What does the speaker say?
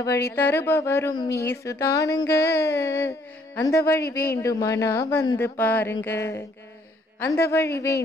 வழி தருபவரும் இயேசுதானுங்க. அந்த வழி வேண்டுமானா வந்து பாருங்க. அந்த வழி.